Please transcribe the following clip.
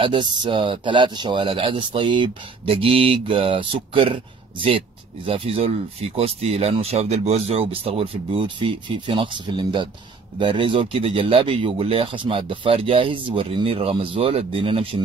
عدس، 3 شوالات عدس طيب، دقيق، سكر، زيت. إذا في زول في كوستي، لأنه الشباب ده بيوزعوا بيستقبل في البيوت، في نقص في الإمداد. داير لي زول كده جلابي يجي يقول لي يا أخي اسمع الدفار جاهز، وريني رقم الزول، اديني نمشي.